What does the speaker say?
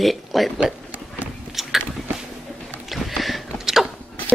Let's go.